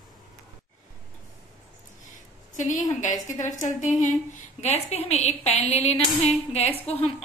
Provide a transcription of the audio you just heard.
चलिए हम गैस की तरफ चलते हैं। गैस पे हमें एक पैन ले लेना है। गैस को हम